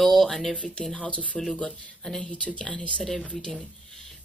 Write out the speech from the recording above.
Law and everything, how to follow God. And then he took it and he started reading it.